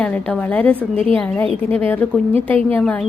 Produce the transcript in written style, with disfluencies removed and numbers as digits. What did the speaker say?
കേട്ടോ, വളരെ സുന്ദരിയാണ്. ഇതിന്റെ വേറൊരു കുഞ്ഞു തൈ ഞാൻ വാങ്ങി.